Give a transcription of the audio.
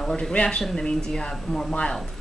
Allergic reaction, that means you have a more mild.